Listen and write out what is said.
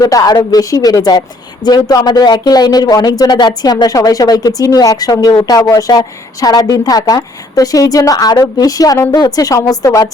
আরো বেশি বেড়ে যায়। যেহেতু আমাদের একই লাইনের অনেকজনা যাচ্ছি, আমরা সবাই সবাইকে চিনি, একসঙ্গে ওঠা বসা সারাদিন থাকা, তো সেই জন্য আরো বেশি আনন্দ হচ্ছে সমস্ত বাচ্চা।